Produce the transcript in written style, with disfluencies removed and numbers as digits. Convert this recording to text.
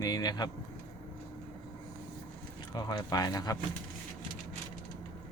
นี้นะครับ ค่อยๆไปนะครับ